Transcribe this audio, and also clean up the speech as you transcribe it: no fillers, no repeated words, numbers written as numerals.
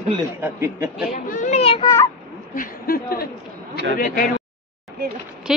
Mummy देखो।